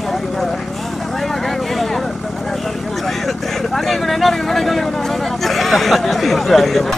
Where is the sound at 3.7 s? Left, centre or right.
Centre.